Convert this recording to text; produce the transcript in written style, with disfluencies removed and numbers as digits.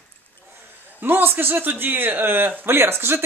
Ну, скажи тоді, Валера, скажи ти.